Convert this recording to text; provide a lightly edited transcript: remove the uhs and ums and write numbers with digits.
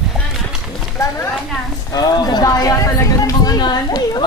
Oh. Dadaya talaga ng mga nanay. Oh.